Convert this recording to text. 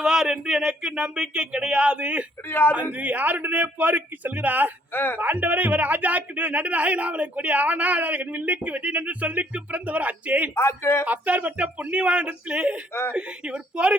என்று எனக்கு நம்பிக்கை கிடையாது. அங்கு யாருடனே போருக்கு செல்கிறார்? ஆண்டவரை இவர் ராஜாக்கு நடநாயகனாவலை கொடி ஆனால் வில்லுக்கு வெற்றி என்று சொல்லுக்கு பிறந்தவர் அச்சே. அப்பேற்பட்ட புண்ணியவானிடத்திலே இவர் போருக்கு.